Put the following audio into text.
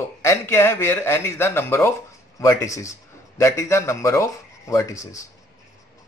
N क्या है? Where n is the number of vertices, that is the number of vertices.